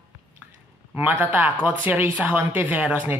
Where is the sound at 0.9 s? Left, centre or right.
Right.